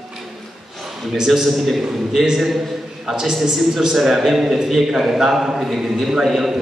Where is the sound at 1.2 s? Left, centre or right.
Centre.